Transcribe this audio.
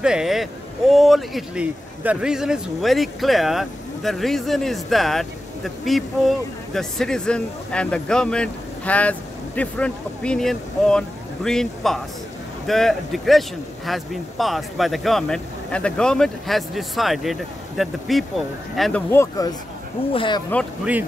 Today, all Italy, the reason is very clear. The reason is that the people, the citizen and the government has different opinion on Green Pass. The declaration has been passed by the government, and the government has decided that the people and the workers who have not green